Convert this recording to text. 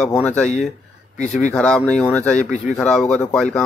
होना चाहिए, पिच भी ख़राब नहीं होना चाहिए। पिच भी ख़राब होगा तो कॉइल काम।